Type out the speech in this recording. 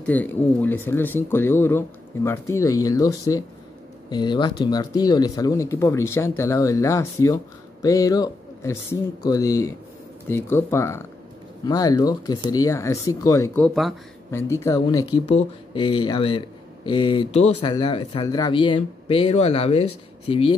Le salió el 5 de oro invertido y el 12 de basto invertido. Le salió un equipo brillante al lado del Lazio, pero el 5 de copa malo, que sería el 5 de copa, me indica un equipo, a ver, todo saldrá bien, pero a la vez, si viene.